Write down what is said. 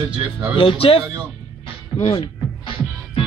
El chef. A ver, Y el chef. Muy.